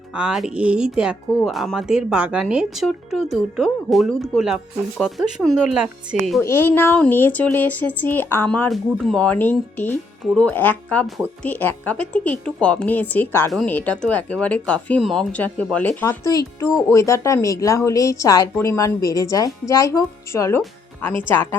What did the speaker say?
আর এই দেখো আমাদের বাগানে ছোট্ট দুটো হলুদ গোলাপ ফুল, কত সুন্দর লাগছে। তো এই নাও, নিয়ে চলে এসেছি আমার good morning tea. পুরো এক কাপ ভর্তি, এক কাপের থেকে একটু কম নিয়েছি, কারণ এটা তো একেবারে কফি মগ যাকে বলে। আমার তো একটু ওয়েদারটা মেঘলা হলেই চায়ের পরিমাণ বেড়ে যায়। যাই হোক, চলো আমি চাটা।